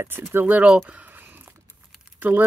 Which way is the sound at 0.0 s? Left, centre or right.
Right.